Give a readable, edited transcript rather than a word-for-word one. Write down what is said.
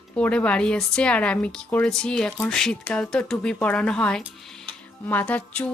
পরে বাড়ি এসছে। আর আমি কি করেছি, এখন শীতকাল তো টুপি পরানো হয়, মাথার চুল।